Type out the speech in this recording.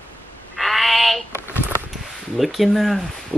Hi. Looking at.